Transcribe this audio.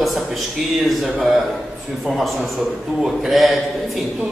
Essa pesquisa, informações sobre tua, crédito, enfim, tudo.